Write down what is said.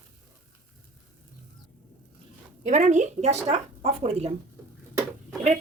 এবার আমি গ্যাসটা অফ করে দিলাম। এবার।